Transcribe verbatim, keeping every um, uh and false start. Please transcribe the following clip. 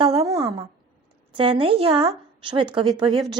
Мама. Це не я, швидко відповів.